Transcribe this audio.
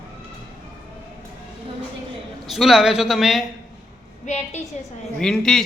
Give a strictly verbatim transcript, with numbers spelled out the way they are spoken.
શું લાવ્યા છો તમે? વેટી છે સાહેબ. વીંટી.